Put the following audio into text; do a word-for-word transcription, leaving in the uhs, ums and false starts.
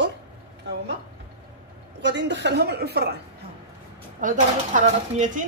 ها هما، وغادي ندخلهم للفران على درجه حرارة مئتين.